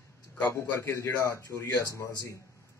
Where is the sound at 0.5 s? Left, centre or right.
Left.